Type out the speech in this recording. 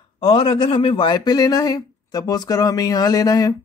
और अगर हमें y पे लेना है, सपोज करो हमें यहाँ लेना है।